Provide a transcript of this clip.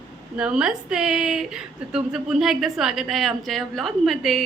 नमस्ते. तर तुमचं पुन्हा एकदा स्वागत आहे आमच्या या व्लॉगमध्ये.